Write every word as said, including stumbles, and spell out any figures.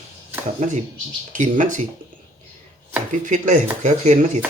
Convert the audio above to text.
ครับมันสิกินมันสิ พิษๆเลยมะเขือคืนมันสิ